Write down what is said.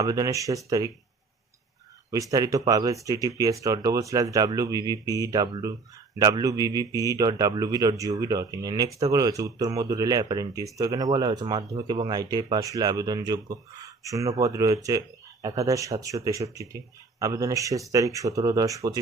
আবেদনের শেষ তারিখ বিস্তারিত পাবে https://wbbpe.wb.gov.in। Next দেখো রয়েছে উত্তর মধ্য রেলে অ্যাপ্রেন্টিস। তো এখানে বলা হয়েছে মাধ্যমিক এবং আইটিআই পাশ হলে আবেদনযোগ্য। শূন্যপদ রয়েছে 1763টি। আবেদনের শেষ তারিখ 17/10/25।